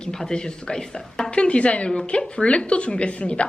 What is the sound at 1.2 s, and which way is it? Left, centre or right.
A woman's voice, left.